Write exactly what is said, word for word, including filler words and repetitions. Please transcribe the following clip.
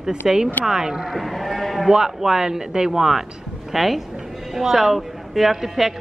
The same time what one they want, okay? One. So you have to pick.